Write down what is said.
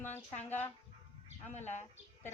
मग सांगा आम्हाला. तर.